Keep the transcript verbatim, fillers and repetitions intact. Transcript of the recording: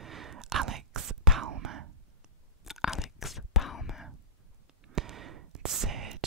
Alex Palmer, Alex Palmer, Serge.